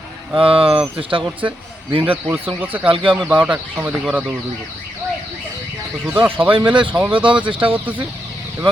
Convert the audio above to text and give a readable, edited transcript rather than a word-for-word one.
চেষ্টা করছে, দিনরাত পরিশ্রম করছে। কালকে আমি 12টা 1টার সময় দিকে ওরা দৌড়দৌড়ি করতেছে। তো সুতরাং সবাই মিলে সমবেতভাবে চেষ্টা করতেছি। এবং।